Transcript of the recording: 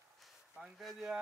Pankaj.